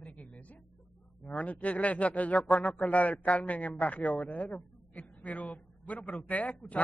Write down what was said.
Enrique Iglesias? La única iglesia que yo conozco es la del Carmen en Barrio Obrero. Pero, bueno, pero usted ha escuchado.